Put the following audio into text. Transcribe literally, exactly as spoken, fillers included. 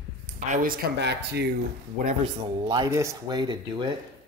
I always come back to whatever's the lightest way to do it.